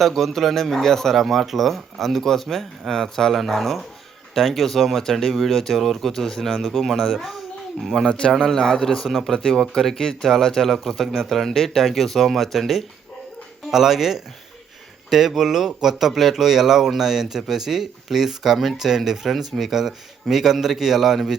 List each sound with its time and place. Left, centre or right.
0.0 s speech: centre
8.0 s a man's voice: centre
9.0 s speech: centre
9.3 s speech: centre